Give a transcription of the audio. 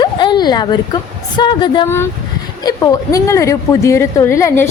എല്ലാവർക്കും സ്വാഗതം. ഇപ്പോൾ നിങ്ങളൊരു പുതിയൊരു തൊഴിൽ അന്വേഷണം.